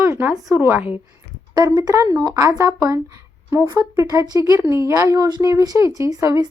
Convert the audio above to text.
योजना सुरू आहे. तर मित्रांनो, आज आपण मोफत पिठाची गिरणी या योजनेविषयीची सविस्तर.